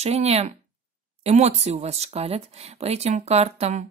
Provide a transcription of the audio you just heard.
Эмоции у вас шкалят по этим картам.